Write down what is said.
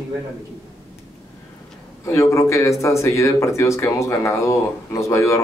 Nivel al equipo. Yo creo que esta seguida de partidos que hemos ganado nos va a ayudar.